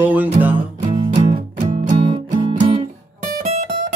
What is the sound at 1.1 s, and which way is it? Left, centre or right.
Music, right.